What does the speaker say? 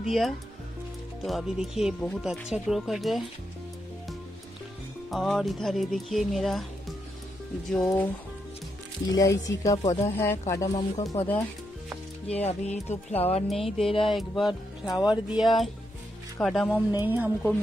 दिया, तो अभी देखिए बहुत अच्छा ग्रो कर रहे हैं। और इधर ये देखिए मेरा जो इलायची का पौधा है, कार्डमम का पौधा, ये अभी तो फ्लावर नहीं दे रहा है। एक बार फ्लावर दिया, कार्डमम नहीं हमको।